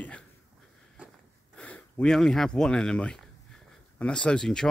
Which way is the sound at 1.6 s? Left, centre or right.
Centre.